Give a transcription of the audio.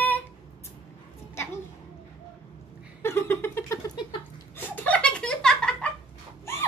Sedap ni. Jangan gelak.